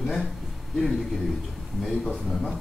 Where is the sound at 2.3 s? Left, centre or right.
Centre.